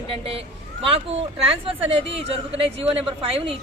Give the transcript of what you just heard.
ఏంటంటే మాకు ట్రాన్స్ఫర్స్ అనేది జరుగుతున్నాయి. జీవో నెంబర్ 5ని.